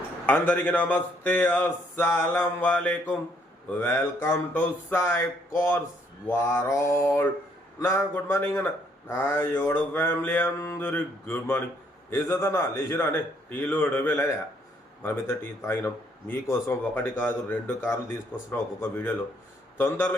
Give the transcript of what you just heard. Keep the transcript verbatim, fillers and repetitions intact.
అందరికి నమస్తే, అస్సలం వాలేకుం. Welcome to Saif Cars World. నా గుడ్ మార్నింగ్ అన్న, నా ఏడు ఫ్యామిలీ అందరికి గుడ్ మార్నింగ్. ఏజదన్నా లేచిరానే టీలు డబ్బేలేదా? మనమైతే టీ తాగినాం. మీకోసం ఒకటి కాదు, రెండు కార్లు తీసుకొస్తున్నాం ఒక్కొక్క వీడియోలో. తొందరలో.